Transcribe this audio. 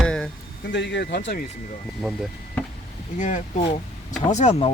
근데 이게 단점이 있습니다. 뭔데? 이게 또 자세 안 나오.